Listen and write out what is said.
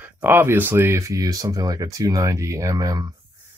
Obviously, if you use something like a 290 mm